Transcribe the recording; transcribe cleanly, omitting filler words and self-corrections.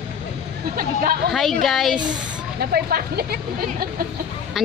Hi guys. Napay panit.